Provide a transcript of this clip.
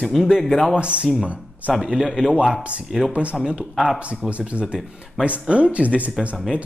Um degrau acima, sabe? Ele é o ápice, ele é o pensamento ápice que você precisa ter. Mas antes desse pensamento